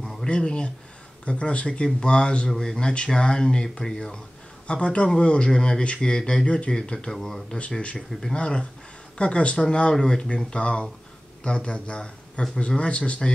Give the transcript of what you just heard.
Времени как раз таки базовые, начальные приемы. А потом вы уже, новички, дойдете до того, до следующих вебинаров, как останавливать ментал, да-да-да, как вызывать состояние.